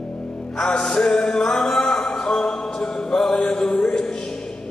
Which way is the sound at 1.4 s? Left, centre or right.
Centre.